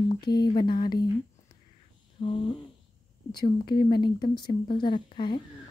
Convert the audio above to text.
झुमके बना रही हूँ। तो झुमके भी मैंने एकदम सिंपल सा रखा है।